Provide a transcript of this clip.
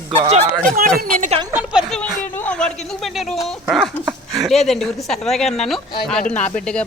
చెప్పండి, వాడు నిన్ను కంకణ పరిచయం అయ్యాడు, వాడికి ఎందుకు పెట్టారు? లేదండి, ఊరికి సరదాగా అన్నాను. ఆడు నా బిడ్డగా.